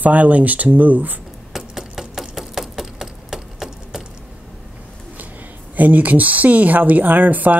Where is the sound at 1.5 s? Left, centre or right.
Centre.